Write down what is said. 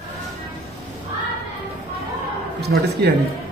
कुछ नोटिस किया नहीं?